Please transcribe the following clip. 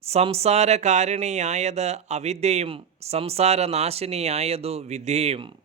സംസാരകാരിണിയായത് അവിദ്യയും സംസാരനാശിനിയായതു വിദ്യയും.